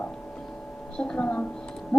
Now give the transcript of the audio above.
Przykro nam.